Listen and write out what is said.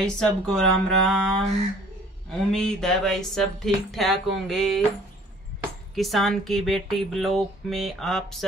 भाई सबको राम राम। उम्मीद है भाई सब ठीक ठाक होंगे। किसान की बेटी ब्लॉग में आप सब।